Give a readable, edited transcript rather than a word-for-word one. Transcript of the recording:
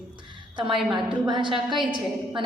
તમારી માતૃભાષા કઈ છે? અને